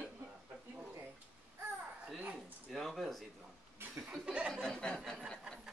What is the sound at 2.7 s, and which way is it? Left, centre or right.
Speech, centre.